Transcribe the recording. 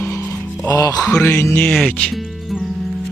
Охренеть!